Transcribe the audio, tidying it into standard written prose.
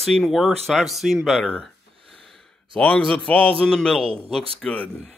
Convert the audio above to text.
Seen worse, I've seen better. As long as it falls in the middle, looks good.